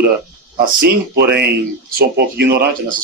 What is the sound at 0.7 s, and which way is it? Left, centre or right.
Speech, right.